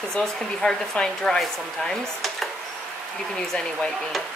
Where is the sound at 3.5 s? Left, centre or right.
Centre.